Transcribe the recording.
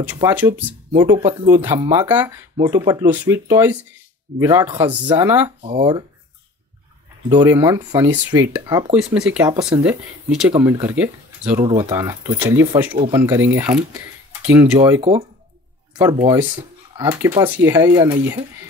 Chupa Chups, Motu Patlu Dhamaka, Motu Patlu sweet toys, Virat Khazana और Doraemon funny sweet. आपको इसमें से क्या पसंद है नीचे कमेंट करके ज़रूर बताना। तो चलिए फर्स्ट ओपन करेंगे हम किंग जॉय को फॉर बॉयज़। आपके पास ये है या नहीं है?